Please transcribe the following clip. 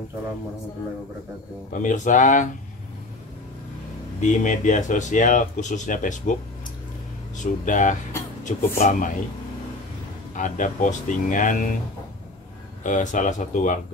Waalaikumsalam warahmatullahi wabarakatuh. Pemirsa, di media sosial khususnya Facebook sudah cukup ramai ada postingan salah satu warga.